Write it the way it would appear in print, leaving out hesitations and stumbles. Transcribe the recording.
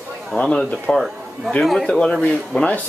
Well, I'm going to depart. Do with it whatever you... When I